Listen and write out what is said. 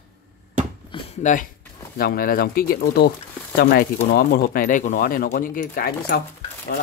Đây, dòng này là dòng kích điện ô tô. Trong này thì của nó một hộp này đây của nó thì nó có những cái như sau. Đó là.